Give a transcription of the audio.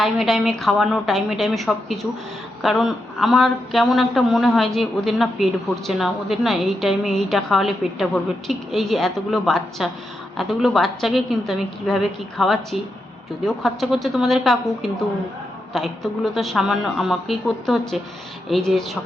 টাইমে টাইমে খাওয়ানো, টাইমে টাইমে সব কিছু। কারণ আমার কেমন একটা মনে হয় যে ওদের না পেট ভরছে না, ওদের না এই টাইমে এইটা খাওয়ালে পেটটা ভরবে। ঠিক এই যে এতগুলো বাচ্চা, এতগুলো বাচ্চাকে কিন্তু আমি কীভাবে কী খাওয়াচ্ছি, যদিও খরচা করছে তোমাদের কাকু, কিন্তু দায়িত্বগুলো তো সামান্য আমাকেই করতে হচ্ছে। এই যে।